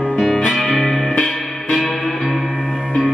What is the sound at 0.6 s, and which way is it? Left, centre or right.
Music, centre.